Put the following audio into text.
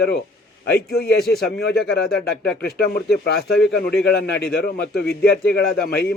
IQAC ಸಂಯೋಜಕರಾದ doctor Krishnamurthy ಪ್ರಾಸ್ತಾವಿಕ ನುಡಿಗಳನ್ನಾಡಿದರು ಮತ್ತು ವಿದ್ಯಾರ್ಥಿಗಳಾದ ಮಹಿಮಾ.